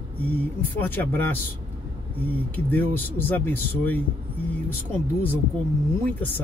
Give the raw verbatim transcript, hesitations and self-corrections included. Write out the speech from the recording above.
E um forte abraço e que Deus os abençoe e os conduza com muita saúde.